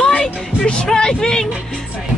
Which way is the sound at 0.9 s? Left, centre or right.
Centre.